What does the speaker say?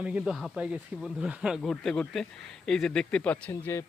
আমি কিন্তু হাঁপাই গেছি বন্ধুরা ঘুরতে ঘুরতে। এই যে দেখতে পাচ্ছেন যে